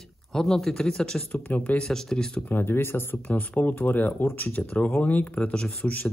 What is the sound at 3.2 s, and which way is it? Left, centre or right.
Speech, left.